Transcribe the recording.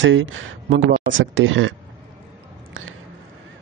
से मंगवा सकते हैं।